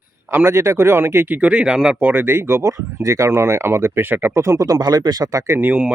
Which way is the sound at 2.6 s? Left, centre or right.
Right.